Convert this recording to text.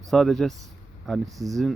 Sadece hani sizin.